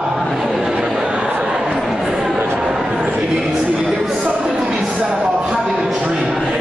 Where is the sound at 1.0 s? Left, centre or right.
Right.